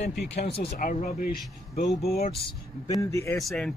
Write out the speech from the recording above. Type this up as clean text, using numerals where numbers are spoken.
SNP councils are rubbish billboards. Bin the SNP.